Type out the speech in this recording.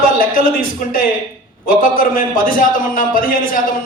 లెక్కలు తీసుకుంటే ఒక్కొక్కరు మేము 10% ఉన్నాం, 15% ఉన్నాం.